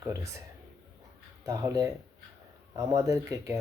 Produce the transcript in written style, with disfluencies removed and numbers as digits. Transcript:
করেছে। তাহলে আমাদেরকে কেন?